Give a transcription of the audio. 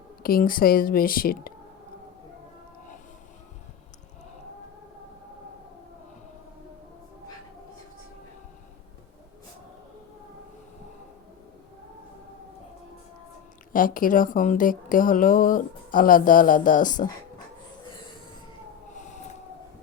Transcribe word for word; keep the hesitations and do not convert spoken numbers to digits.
King size bedsheet. একই রকম দেখতে হলেও আলাদা আলাদা আছে।